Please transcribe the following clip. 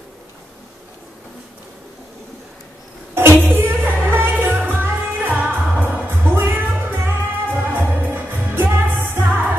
If you can make your mind up, we'll never get started.